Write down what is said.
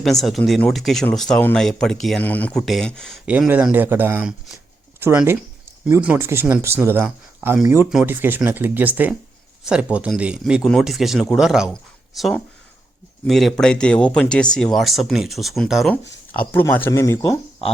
Disturbance అవుతుంది, నోటిఫికేషన్లు వస్తూ ఉన్నాయి ఎప్పటికీ అని అనుకుంటే ఏం లేదండి, అక్కడ చూడండి మ్యూట్ నోటిఫికేషన్ కనిపిస్తుంది కదా, ఆ మ్యూట్ నోటిఫికేషన్ మీద క్లిక్ చేస్తే సరిపోతుంది, మీకు నోటిఫికేషన్లు కూడా రావు. సో మీరు ఎప్పుడైతే ఓపెన్ చేసి వాట్సాప్ని చూసుకుంటారో అప్పుడు మాత్రమే మీకు ఆ